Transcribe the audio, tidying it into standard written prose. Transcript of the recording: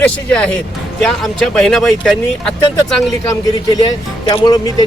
जे आहेत त्या आमच्या बहिणाबाई, त्यांनी अत्यंत चांगली कामगिरी केली आहे. त्यामुळं मी.